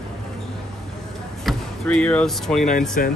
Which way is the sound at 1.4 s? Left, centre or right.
Centre.